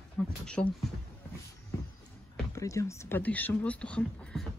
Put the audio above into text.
Вот пошел. Пройдемся, подышим воздухом.